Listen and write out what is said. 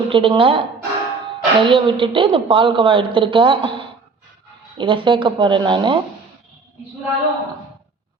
விட்டுடுங்க. நெய்யை விட்டுட்டு இந்த பால்கோவா எடுத்திருக்கேன். இதை சேர்க்க போகிறேன் நான்.